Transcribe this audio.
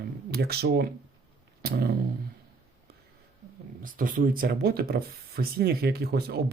Якщо стосується роботи, професійних якихось.